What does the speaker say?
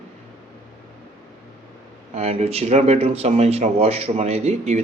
And children బెడ్రూమ్కి సంబంధించిన washroom అనేది ఈ.